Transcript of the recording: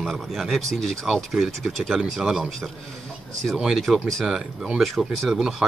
Var. Yani hepsi incecik 6 kilo 7 kilo çekerli misinalar almışlar. Siz 17 kiloluk misina, 15 kiloluk misina bunu.